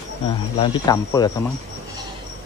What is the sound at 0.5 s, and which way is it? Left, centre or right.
Speech, centre.